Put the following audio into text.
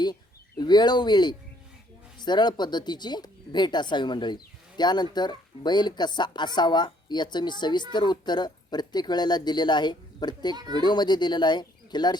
वेळोवेळी सरळ पद्धतीची भेट असावी मंडळी. त्यानंतर बैल कसा असावा याचं मी सविस्तर उत्तर प्रत्येक वेळेला दिलेलं आहे, प्रत्येक व्हिडिओमध्ये दिलेलं आहे. खिलार.